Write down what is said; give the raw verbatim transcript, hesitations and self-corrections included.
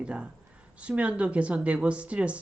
수면도 개선되고 스트레스.